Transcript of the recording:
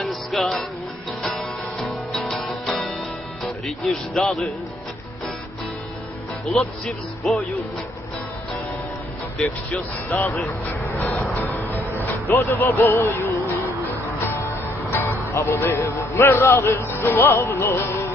Луганська. Рідні ждали хлопців з бою, тих, що стали до двобою, а вони вмирали славно.